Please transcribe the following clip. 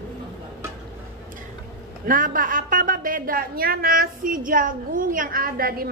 Nah, apa bedanya nasi jagung yang ada di